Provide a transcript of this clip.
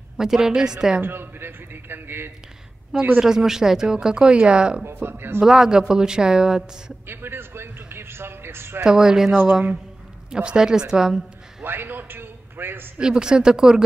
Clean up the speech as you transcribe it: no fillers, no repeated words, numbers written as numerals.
Материалисты могут размышлять: о, какое я благо получаю от того или иного обстоятельства. И Бхактивинода Тхакур.